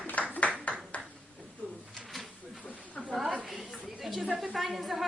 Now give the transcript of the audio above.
Так, слідуюче запитання.